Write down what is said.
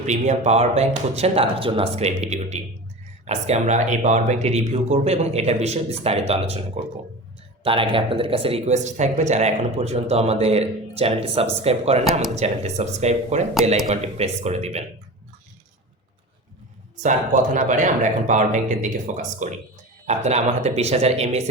Premium power bank খুঁজছেন তাদের জন্য আজকের এই ভিডিওটি। আজকে আমরা এই পাওয়ার ব্যাংকটি রিভিউ করব এবং এটার বিষয়ে বিস্তারিত আলোচনা করব। তার আগে আপনাদের কাছে রিকোয়েস্ট থাকবে, যারা এখনো পর্যন্ত আমাদের চ্যানেলটি সাবস্ক্রাইব করেন না, আমাদের চ্যানেলটি সাবস্ক্রাইব করে বেল আইকনটি প্রেস করে দিবেন। স্যার, কথা না বাড়ে আমরা এখন পাওয়ার ব্যাংকের দিকে ফোকাস করি। আপনারা আমার হাতে 20,000 এমএএইচ।